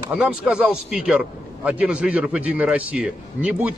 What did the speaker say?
А нам сказал спикер, один из лидеров «Единой России», не будет.